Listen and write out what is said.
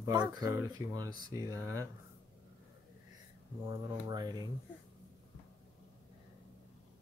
Barcode if you want to see that. More little writing.